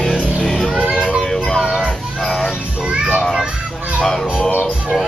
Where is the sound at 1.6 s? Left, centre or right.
Centre.